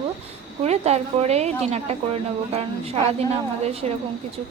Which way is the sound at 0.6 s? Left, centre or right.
Right.